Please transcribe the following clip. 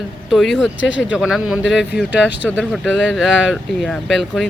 তৈরি হচ্ছে সেই জগন্নাথ মন্দিরের ভিউটা আসছে ওদের হোটেলের ব্যালকনি।